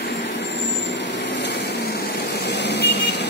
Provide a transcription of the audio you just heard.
(no speech)